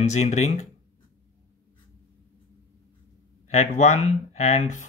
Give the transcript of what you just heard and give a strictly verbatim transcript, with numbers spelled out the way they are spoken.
Benzene ring at one and